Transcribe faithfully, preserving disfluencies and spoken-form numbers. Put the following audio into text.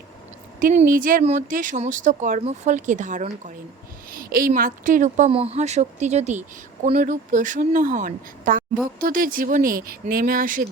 তিনি নিজের মধ্যে সমস্ত কর্মফলকে ধারণ করেন। এই মাতৃরূপা মহাশক্তি যদি কোনোরূপ প্রসন্ন হন, তা ভক্তদের জীবনে নেমে আসে।